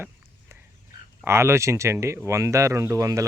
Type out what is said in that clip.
ఆలోచించండి. 100, 200.